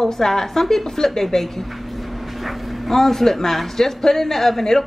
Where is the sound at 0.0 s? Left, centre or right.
Centre.